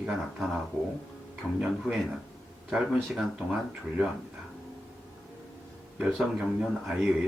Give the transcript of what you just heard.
나타나고 경련 후에는 짧은 시간 동안 졸려합니다. 열성경련 아이의